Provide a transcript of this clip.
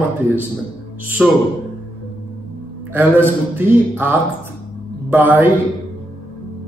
Automatism. So LSVT act by